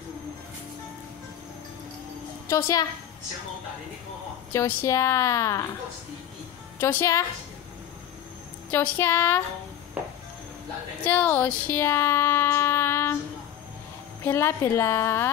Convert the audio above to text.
坐下，坐下，坐下，坐下，坐下，皮拉皮拉。